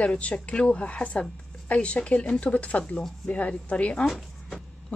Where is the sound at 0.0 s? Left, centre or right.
Left.